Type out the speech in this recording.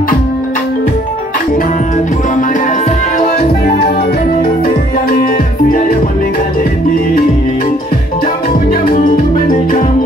(no speech)